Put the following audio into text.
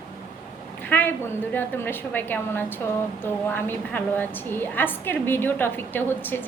High বন্ধুরা, তোমরা সবাই কেমন আছো? তো আমি ভালো আছি। আজকের ভিডিও টপিকটা হচ্ছে।